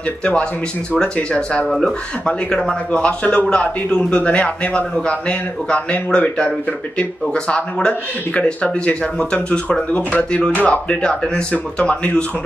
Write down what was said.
చెప్తే washing machines కూడా చేశారు సార్ వాళ్ళు. మళ్ళీ ఇక్కడ మనకు హాస్టల్లో కూడా అటు ఇటు ఉంటుందని అన్నయ్య వాళ్ళని ఒక అన్నయ్యని కూడా పెట్టారు. ఇక్కడ పెట్టి ఒక సార్ని కూడా ఇక్కడ ఎస్టాబ్లిష్ చేశారు. మొత్తం చూసుకోవడానికి ప్రతిరోజు అప్డేట్ అటెండెన్స్ మొత్తం అన్ని చూసుకుంటారు.